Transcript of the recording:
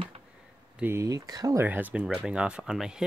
The color has been rubbing off on my hip.